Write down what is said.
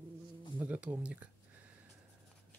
Многотомник.